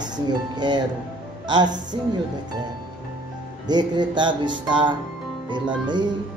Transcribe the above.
Assim eu quero, assim eu decreto. Decretado está pela lei.